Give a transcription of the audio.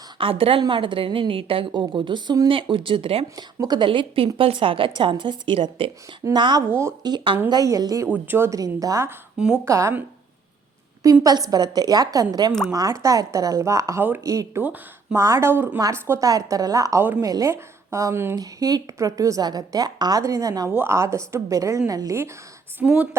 ಅದರಲ್ಲಿ ಮಾಡಿದ್ರೇ ನೀಟಾಗಿ ಹೋಗೋದು. ಸುಮ್ಮನೆ ಉಜ್ಜಿದ್ರೆ ಮುಖದಲ್ಲಿ ಪಿಂಪಲ್ಸ್ ಆಗೋ ಚಾನ್ಸಸ್ ಇರುತ್ತೆ. ನಾವು ಈ ಅಂಗೈಯಲ್ಲಿ ಉಜ್ಜೋದ್ರಿಂದ ಮುಖ ಪಿಂಪಲ್ಸ್ ಬರುತ್ತೆ. ಯಾಕಂದರೆ ಮಾಡ್ತಾ ಇರ್ತಾರಲ್ವ, ಅವ್ರ ಹೀಟು ಮಾಡೋರು ಮಾಡಿಸ್ಕೋತಾ ಇರ್ತಾರಲ್ಲ, ಅವ್ರ ಮೇಲೆ ಹೀಟ್ ಪ್ರೊಡ್ಯೂಸ್ ಆಗುತ್ತೆ. ಆದ್ದರಿಂದ ನಾವು ಆದಷ್ಟು ಬೆರಳಿನಲ್ಲಿ ಸ್ಮೂತ್.